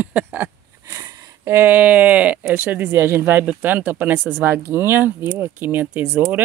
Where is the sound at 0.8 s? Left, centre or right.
Right.